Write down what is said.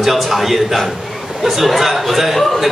叫茶叶蛋，也是我在那。